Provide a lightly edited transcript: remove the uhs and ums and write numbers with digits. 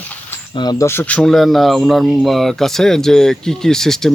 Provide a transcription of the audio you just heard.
দর্শক শুনলেন ওনার কাছে যে কি কি সিস্টেম।